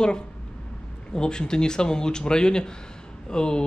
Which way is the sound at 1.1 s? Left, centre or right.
Centre.